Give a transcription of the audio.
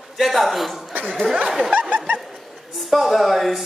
Gdzie tatuś? Spadaj.